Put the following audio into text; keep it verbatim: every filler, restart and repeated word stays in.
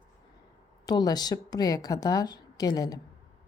Dolaşıp buraya kadar gelelim.